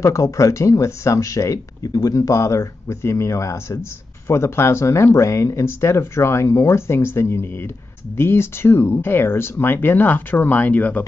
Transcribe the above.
Typical protein with some shape. You wouldn't bother with the amino acids. For the plasma membrane, instead of drawing more things than you need, these two pairs might be enough to remind you of a